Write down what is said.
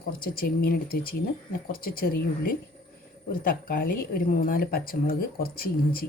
കുറച്ച് ചെമ്മീൻ എടുത്ത് വെച്ചിരുന്നു. പിന്നെ കുറച്ച് ചെറിയ ഉള്ളി, ഒരു തക്കാളി, ഒരു 3-4 പച്ചമുളക്, കുറച്ച് ഇഞ്ചി.